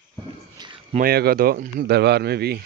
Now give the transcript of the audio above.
मैया का तो दरबार में भी।